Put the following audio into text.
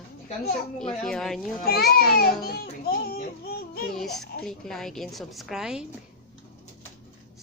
If you are new to this channel, please click like and subscribe.